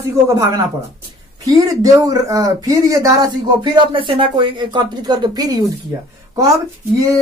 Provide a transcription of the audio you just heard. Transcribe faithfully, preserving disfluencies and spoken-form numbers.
शिकोह को भागना पड़ा। फिर देव फिर ये दारा शिकोह फिर अपने सेना को एकत्रित करके फिर युद्ध किया। कब? ये।